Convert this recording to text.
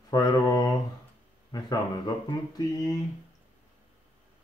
Firewall necháme zapnutý.